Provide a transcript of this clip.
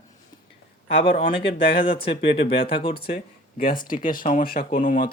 আবার অনেকের দেখা যাচ্ছে পেটে ব্যথা করছে, গ্যাস্ট্রিকের সমস্যা কোনো মতে।